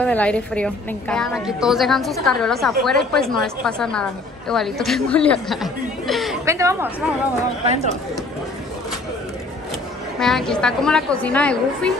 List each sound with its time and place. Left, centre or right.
0.0 s a woman's voice: centre
6.4 s a woman's voice: centre
7.6 s speech: right
10.1 s a woman's voice: centre